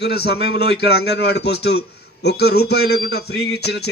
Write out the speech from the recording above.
సమయంలో ఇక్కడ అంగన్వాడీ పోస్టు ఒక్క రూపాయి లేకుండా ఫ్రీగా ఇచ్చిన.